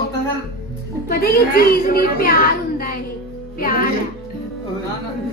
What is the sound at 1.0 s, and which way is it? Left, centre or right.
A child's voice, left.